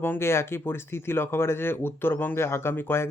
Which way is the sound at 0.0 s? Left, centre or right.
Left.